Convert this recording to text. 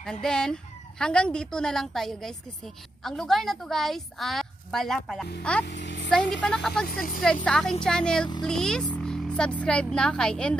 And then, hanggang dito na lang tayo guys kasi ang lugar na to guys ay Balapala. At sa hindi pa nakapag-subscribe sa aking channel, please subscribe na kay.